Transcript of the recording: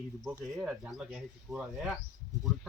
ఇది బోకి దాంట్లోకి వేసేసి కూర అదే. ఇప్పుడు.